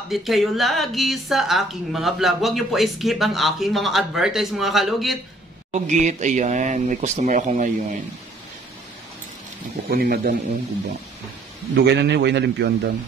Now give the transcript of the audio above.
Update kayo lagi sa aking mga vlog. Huwag niyo po skip ang aking mga advertise, mga kalugit. Kalugit, ayan, may customer ako ngayon. Kuko ni Madam, oh, guba. Dugay na ni, way na limpyo andam.